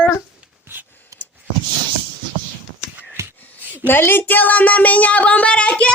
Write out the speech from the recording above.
Налетела на меня бомба ракета.